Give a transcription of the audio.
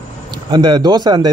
அந்த தோசை அந்த